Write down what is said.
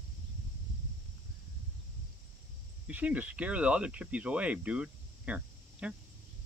You seem to scare the other chippies away, dude. Here. Here.